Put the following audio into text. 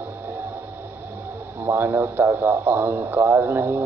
मानवता का अहंकार नहीं।